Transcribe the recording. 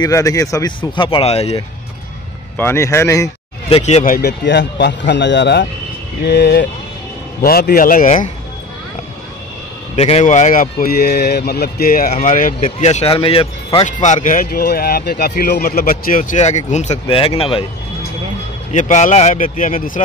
गिर रहा है, देखिए सभी सूखा पड़ा है, ये पानी है नहीं। देखिए भाई बेतिया पार्क का नज़ारा ये बहुत ही अलग है, देखने को आएगा आपको। ये मतलब कि हमारे बेतिया शहर में ये फर्स्ट पार्क है जो यहाँ पे काफ़ी लोग मतलब बच्चे उच्चे आके घूम सकते हैं, कि ना भाई? ये पहला है बेतिया में, दूसरा।